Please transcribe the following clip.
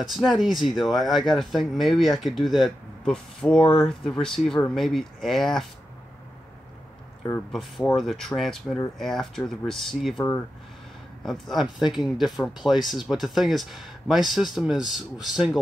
It's not easy though. I got to think maybe I could do that before the receiver, maybe after, or before the transmitter, after the receiver. I'm thinking different places, but the thing is, my system is single.